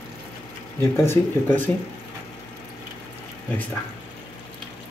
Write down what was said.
Ya casi, ya casi. Ahí está.